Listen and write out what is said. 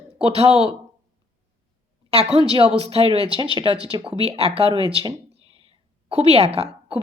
কোথাও এখন যে অবস্থায় রয়েছেন সেটা হচ্ছে যে খুবই একা রয়েছেন, খুবই একা, খুবই।